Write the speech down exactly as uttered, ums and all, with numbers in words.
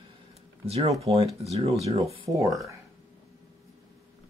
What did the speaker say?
zero point zero zero four.